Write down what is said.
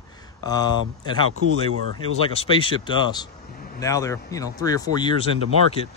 at how cool they were. It was like a spaceship to us. Now they're, you know, 3 or 4 years into market.